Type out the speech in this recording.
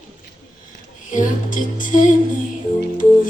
Як дитиною був.